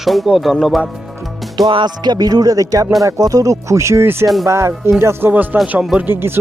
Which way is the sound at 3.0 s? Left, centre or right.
Right.